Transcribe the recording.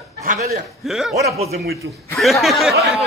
Angalia. Ona pose mwitu.